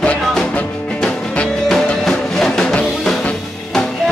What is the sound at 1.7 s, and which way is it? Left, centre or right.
Music, centre.